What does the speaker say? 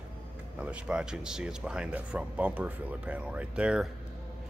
Another spot you can see it's behind that front bumper filler panel right there.